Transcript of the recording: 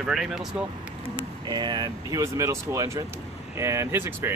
Verde Middle School, and he was the middle school entrant, and his experience.